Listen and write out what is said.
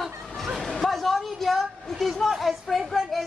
But sorry dear, it is not as fragrant as